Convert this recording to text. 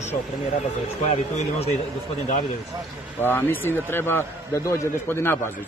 Premijer Abazović pojavi tu ili možda i gospodin Davidović? Pa mislim da treba da dođe gospodin Abazović.